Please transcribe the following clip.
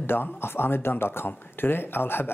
Don of ahmeddon.com. Today I'll have